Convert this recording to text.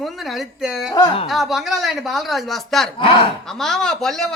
ముందు నడిస్తే ఆ బొంగరాలైన బాలరాజు వస్తారు. అమ్మామ పల్లె.